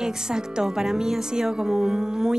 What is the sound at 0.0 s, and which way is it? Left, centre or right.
A woman's voice, centre.